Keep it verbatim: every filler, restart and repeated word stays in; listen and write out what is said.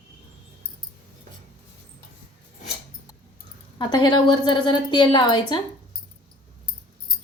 आता ह्याला वर जरा जरा तेल लावायचं.